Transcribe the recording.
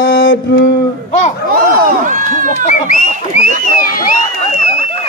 Petru.